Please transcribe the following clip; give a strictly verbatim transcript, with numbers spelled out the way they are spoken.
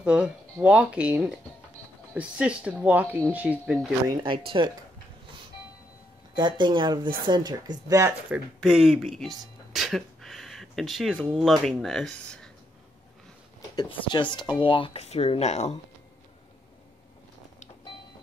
The walking, assisted walking she's been doing, I took that thing out of the center because that's for babies. And she is loving this. It's just a walk through now.